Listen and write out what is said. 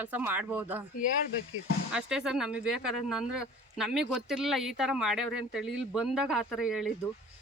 ಕೆಲಸ ಮಾಡ್ಬೋದಾ? ಹೇಳ್ಬೇಕಿತ್ತು. ಅಷ್ಟೇ ಸರ್ ನಮಗೆ ಬೇಕಾದ್ರೆ. ಅಂದ್ರೆ ನಮಗೆ ಗೊತ್ತಿರಲಿಲ್ಲ ಈ ಥರ ಮಾಡ್ಯಾವ್ರೆ ಅಂತೇಳಿ. ಇಲ್ಲಿ ಬಂದಾಗ ಆ ಥರ ಹೇಳಿದ್ದು.